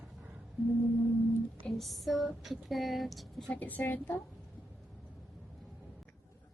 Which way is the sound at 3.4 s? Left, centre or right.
Left.